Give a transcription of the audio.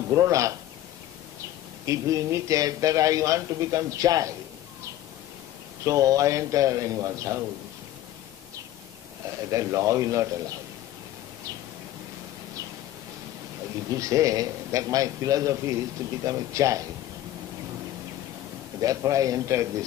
Grown up, if you imitate that I want to become child, so I enter anyone's house, the law will not allow. If you say that my philosophy is to become a child, therefore I enter this.